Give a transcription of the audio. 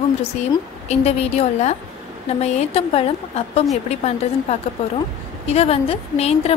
ருசியும். இந்த வீடியோவில் நம்ம ஏத்தம்பழம் அப்பம் எப்படி பண்ணுறதுன்னு பார்க்க போகிறோம். இதை வந்து நேந்திரம்.